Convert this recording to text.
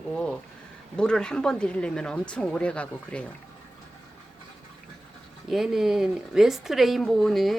물을 한 번 들이려면 엄청 오래 가고 그래요. 얘는 웨스트 레인보우는.